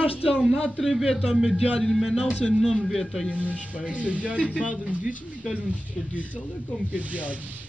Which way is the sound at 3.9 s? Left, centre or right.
Right.